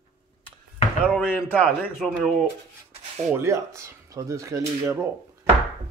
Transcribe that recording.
Här har vi en tallrik som jag har oljat så att det ska ligga bra.